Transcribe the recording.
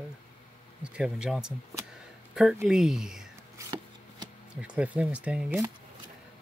There's Kevin Johnson. Kurt Lee. There's Cliff Livingston again.